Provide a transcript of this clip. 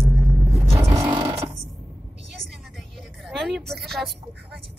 Дай мне подсказку.